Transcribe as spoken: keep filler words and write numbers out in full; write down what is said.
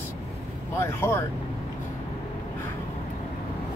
My heart.